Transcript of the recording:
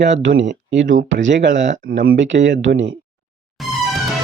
ಧ್ವನಿ, ಇದು ಪ್ರಜೆಗಳ ನಂಬಿಕೆಯ ಧ್ವನಿ.